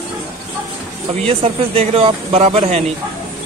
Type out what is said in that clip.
अब ये सरफेस देख रहे हो आप, बराबर है नहीं।